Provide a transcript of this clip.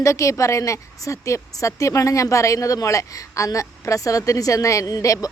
എന്തൊക്കെയാ പറയുന്നത്? സത്യമാണ് ഞാൻ പറയുന്നത് മോളെ. അന്ന് പ്രസവത്തിന് ചെന്ന എൻ്റെ